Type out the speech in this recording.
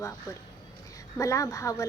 परी. मला भावला.